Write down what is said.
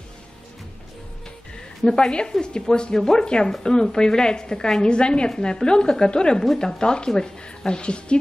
На поверхности после уборки появляется такая незаметная пленка, которая будет отталкивать частицы.